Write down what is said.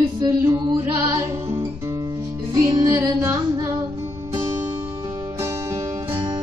Förlorar vinner en annan.